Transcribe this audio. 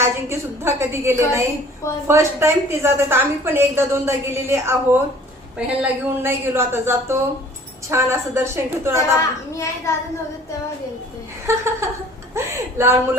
अजिंक्य सुद्धा कधी गेले नाही. फर्स्ट टाइम ते जातात. आम्ही पण एकदा दोनदा गेलेले आहोत, पण ह्यांना घेऊन नाही गेलो. आता जातो, छान असं दर्शन घेतो आता. मी आणि दादा नव्हते तेव्हा गेलते. लहान मुलं.